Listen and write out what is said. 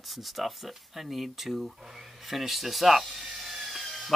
And stuff that I need to finish this up.